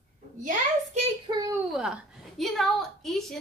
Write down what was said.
Yes, K-Crew! You know, each and